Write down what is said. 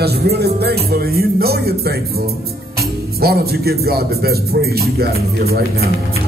That's really thankful, and you know you're thankful, why don't you give God the best praise you got in here right now?